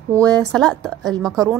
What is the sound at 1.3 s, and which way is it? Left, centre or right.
Speech, centre.